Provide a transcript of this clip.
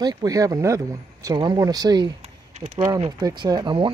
I think we have another one, so I'm going to see if Brian will fix that.